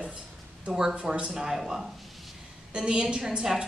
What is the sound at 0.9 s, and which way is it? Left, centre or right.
Speech, right.